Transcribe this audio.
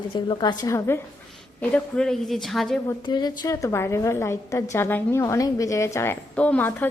যেগুলো কাঁচা হবে। এটা খুলে রেখেছি, ঝাঁঝে ভর্তি হয়ে যাচ্ছে তো, বাইরে ঘরে লাইটটা জ্বালাইনি, অনেক বেজে গেছে। আর এত মাথা।